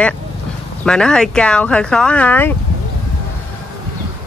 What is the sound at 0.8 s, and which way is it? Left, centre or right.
Speech, centre.